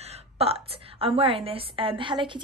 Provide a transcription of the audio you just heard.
But I'm wearing this Hello Kitty.